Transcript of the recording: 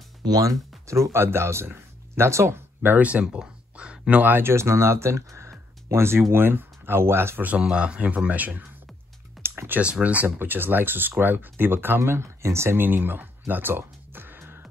1 through 1,000. That's all. Very simple. No address, no nothing. Once you win, I will ask for some information. Just really simple. Just like, subscribe, leave a comment, and send me an email. That's all.